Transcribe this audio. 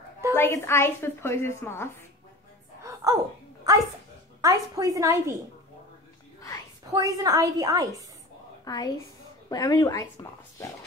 Like it's ice with poisonous moss. Oh, ice, poison ivy. Ice, poison ivy ice. Ice. Wait, I'm going to do ice moss though.